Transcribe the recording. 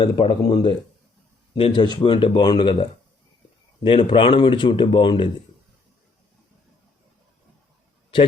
మీద పడకముందే నేను చచ్చిపోయి ఉంటే బాగుండు కదా, నేను ప్రాణం విడిచి ఉంటే బాగుండేది.